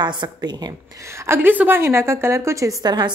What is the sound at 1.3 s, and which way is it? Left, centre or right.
A woman's voice, right.